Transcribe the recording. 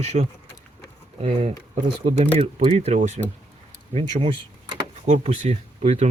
Що розходомір повітря, ось він чомусь в корпусі повітряного.